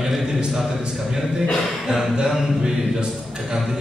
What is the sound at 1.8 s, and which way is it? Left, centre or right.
Speech, centre.